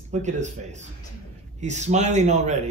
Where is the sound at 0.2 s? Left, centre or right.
Right.